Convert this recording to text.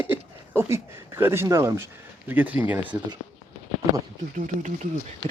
Oy, bir kardeşin daha varmış. Dur getireyim gene size, dur. Dur bakayım, dur dur dur dur dur.